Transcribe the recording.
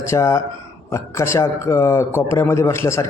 च्या कशा कोपऱ्यामध्ये बसल्यासारखे.